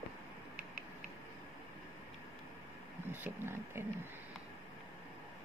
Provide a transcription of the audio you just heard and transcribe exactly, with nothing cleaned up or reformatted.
Yung soup natin.